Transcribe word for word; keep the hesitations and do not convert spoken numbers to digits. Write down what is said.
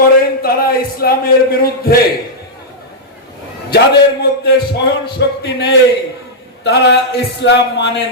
করেন তারা ইসলামের বিরুদ্ধে। যাদের মধ্যে সহন শক্তি নেই তারা ইসলাম মানে।